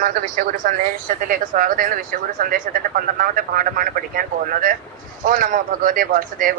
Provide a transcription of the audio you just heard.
വിശ്വഗുരു സന്ദേശത്തിലേക്ക് സ്വാഗതം. ഇന്ന് വിശ്വഗുരു സന്ദേശത്തിന്റെ 12-ാമത്തെ പാഠമാണ് പഠിക്കാൻ പോകുന്നത്. ഓ നമോ ഭഗവതേ വാസുദേവ.